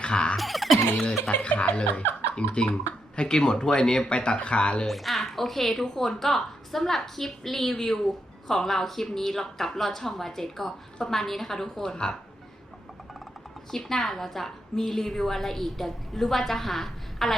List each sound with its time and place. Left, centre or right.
0.0 s a sound: left
0.3 s music: centre
1.3 s speech: left
3.2 s speech: centre
4.9 s a woman's voice: centre
13.7 s a woman's voice: centre